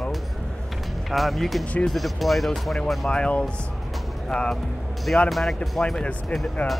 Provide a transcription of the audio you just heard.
You can choose to deploy those 21 miles. The automatic deployment is